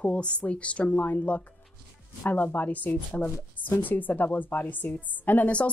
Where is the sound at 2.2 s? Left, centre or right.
Left.